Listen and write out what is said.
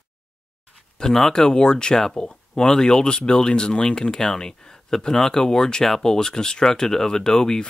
Panaca Ward Chapel, one of the oldest buildings in Lincoln County. The Panaca Ward Chapel was constructed of adobe